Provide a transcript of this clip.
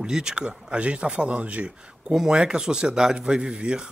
Política, a gente está falando de como é que a sociedade vai viver.